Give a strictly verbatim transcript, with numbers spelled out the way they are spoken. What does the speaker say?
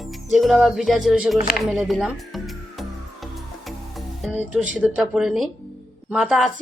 যেগুলো আবার ভিজা ছিল সেগুলো সব মেলে দিলাম। একটু সিঁদুরটা পরে নিই। মাথা।